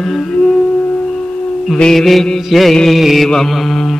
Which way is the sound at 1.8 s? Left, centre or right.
Centre.